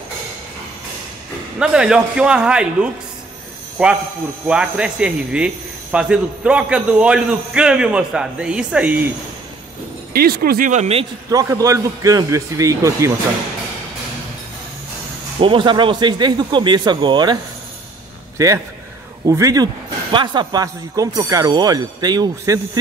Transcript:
Nada melhor que uma Hilux 4x4 SRV fazendo troca do óleo do câmbio, moçada. É isso aí. Exclusivamente troca do óleo do câmbio esse veículo aqui, moçada. Vou mostrar pra vocês desde o começo agora, certo? O vídeo passo a passo de como trocar o óleo tem o 130.